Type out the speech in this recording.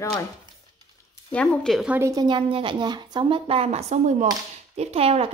Rồi, giá 1 triệu thôi đi cho nhanh nha cả nhà. 6m3 mã số 11. Tiếp theo là.